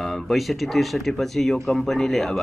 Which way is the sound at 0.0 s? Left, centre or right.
Centre.